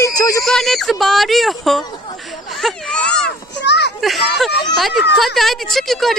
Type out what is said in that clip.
Çocukların hepsi bağırıyor. Hadi hadi hadi çık yukarı.